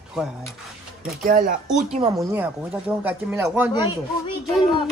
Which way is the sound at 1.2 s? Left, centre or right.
Right.